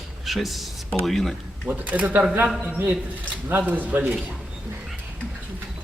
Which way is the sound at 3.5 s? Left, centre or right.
Right.